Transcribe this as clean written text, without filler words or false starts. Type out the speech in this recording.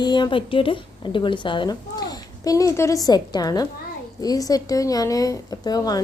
ചെയ്യാൻ പറ്റിയൊരു അടിപൊളി സാധനം. പിന്നെ ഇതൊരു സെറ്റാണ്. ഈ സെറ്റ് ഞാൻ എപ്പോഴോ.